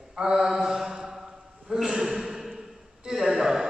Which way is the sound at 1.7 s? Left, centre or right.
Centre.